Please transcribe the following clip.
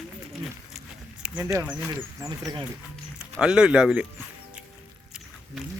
നല്ലൊരു ലെവല്.